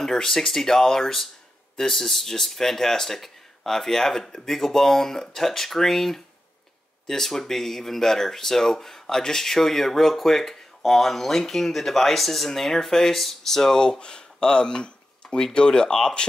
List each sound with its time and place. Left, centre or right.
0.0 s speech: centre